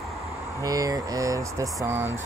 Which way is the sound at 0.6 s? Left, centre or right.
Centre.